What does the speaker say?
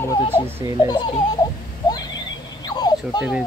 बहुत अच्छी सेल है इसकी। छोटे।